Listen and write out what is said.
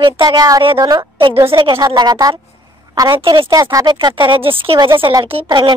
बीतता गया और ये दोनों एक दूसरे के साथ लगातार अनैतिक रिश्ते स्थापित करते रहे, जिसकी वजह से लड़की प्रेग्नेंट।